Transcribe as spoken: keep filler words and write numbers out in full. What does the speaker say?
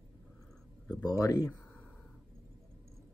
The body.